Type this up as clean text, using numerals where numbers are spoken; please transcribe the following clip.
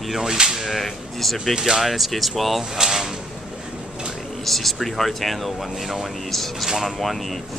You know, he's a big guy that skates well. He's pretty hard to handle when he's one-on-one. He